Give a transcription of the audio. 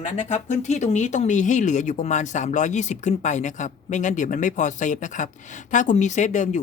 นั้นนะครับ พื้นที่ตรงนี้ต้องมีให้เหลืออยู่ประมาณ 320 ขึ้นไปนะครับ ไม่งั้นเดี๋ยวมันไม่พอเซฟนะครับ ถ้าคุณมีเซฟเดิมอยู่